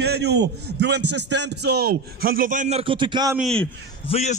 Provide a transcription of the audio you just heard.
Byłem przestępcą, handlowałem narkotykami, wyjeżdżałem.